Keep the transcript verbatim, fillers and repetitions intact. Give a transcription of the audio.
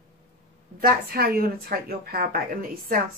That's how you're gonna take your power back. And it sounds